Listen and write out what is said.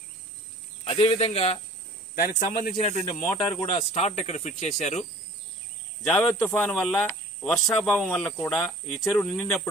అదేవిధంగా దానికి సంబంధించినటువంటి మోటార్ కూడా స్టార్ట్ ఇక్కడ ఫిట్ చేశారు. జావేద్ తుఫాన్ వల్ల, వర్షాభావం వల్ల కూడా ఈ చెరువు నిండినప్పుడు.